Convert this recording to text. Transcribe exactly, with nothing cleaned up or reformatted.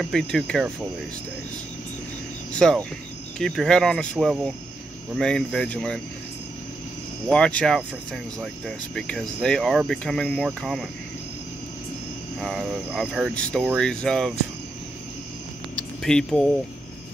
Be too careful these days. So, keep your head on a swivel, remain vigilant, watch out for things like this because they are becoming more common. Uh, I've heard stories of people